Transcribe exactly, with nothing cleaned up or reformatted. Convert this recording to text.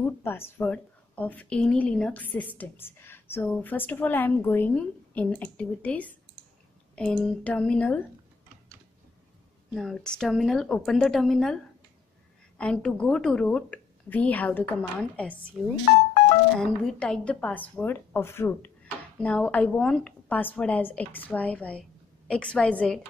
Root password of any Linux systems. So first of all, I am going in activities, in terminal. Now it's terminal, open the terminal, and to go to root we have the command su and we type the password of root. Now I want password as X Y Y X Y Z.